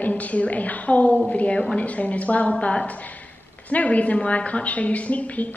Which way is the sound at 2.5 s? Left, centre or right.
Left.